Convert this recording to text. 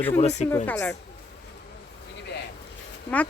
সুন্দর সুন্দর কালার। মাত্র।